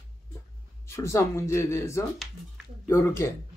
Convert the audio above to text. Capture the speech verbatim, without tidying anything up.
출산 문제에 대해서 이렇게.